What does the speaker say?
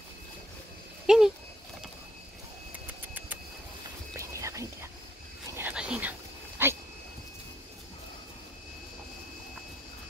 Vieni. Prendila, prendila. Prendi la pallina. Vai.